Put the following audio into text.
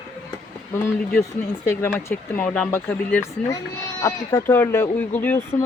Bunun videosunu Instagram'a çektim. Oradan bakabilirsiniz. Aplikatörle uyguluyorsunuz.